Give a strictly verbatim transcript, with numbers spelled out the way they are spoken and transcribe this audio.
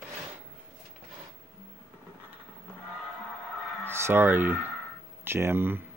Sorry, Jim.